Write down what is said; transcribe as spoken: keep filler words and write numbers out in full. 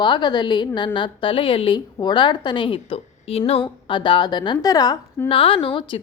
ಭಾಗದಲ್ಲಿ ನನ್ನ ತಲೆಯಲ್ಲಿ ಓಡಾಡ್ತಾನೆ ಇತ್ತು. ಇನ್ನು ಅದಾದ ನಂತರ ನಾನು.